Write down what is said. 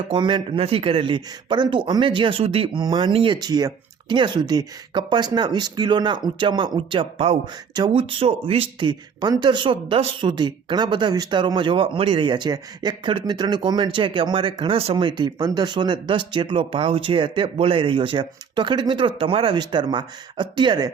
Comment નથી કરેલી, પરંતુ અમે જ્યાં સુધી માનીએ છીએ ત્યાં સુધી કપાસના 20 કિલોના ઊંચામાં ઊંચા ભાવ 1420થી 1510 સુધી ઘણા બધા વિસ્તારોમાં જોવા મળી રહ્યા છે. એક ખેડૂત મિત્રની કોમેન્ટ છે કે અમારે ઘણા સમયથી 1510 જેટલો ભાવ છે તે બોલાઈ રહ્યો છે. તો ખેડૂત મિત્રો, તમારા વિસ્તારમાં અત્યારે